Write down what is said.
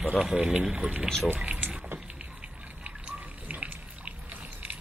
から早めに取りましょう。